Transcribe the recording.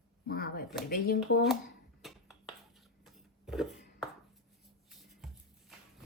மாவை இப்படி வையுங்கோ.